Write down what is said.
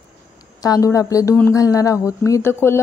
तांदूळ आपले धुवून घालणार आहोत. मी इथं कोल्हा.